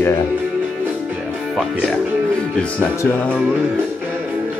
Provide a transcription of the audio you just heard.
Yeah, fuck yeah. It's not over.